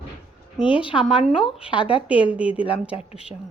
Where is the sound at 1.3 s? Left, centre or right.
Centre.